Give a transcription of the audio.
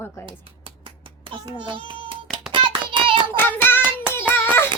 먹을 거예요 이제. 맛있는 거. 축하드려요. 감사합니다.